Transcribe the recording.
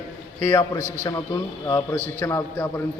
हे या प्रशिक्षणातून प्रशिक्षणार्थ्यापर्यंत.